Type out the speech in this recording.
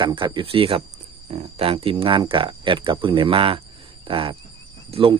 กันครับ FC ครับ ทางทีมงานกับแอดกับพึ่งได้มา ลง